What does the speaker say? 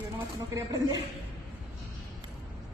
Yo nomás que no quería aprender.